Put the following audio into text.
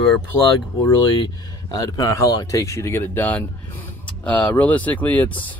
Or plug will really depend on how long it takes you to get it done. Realistically, it's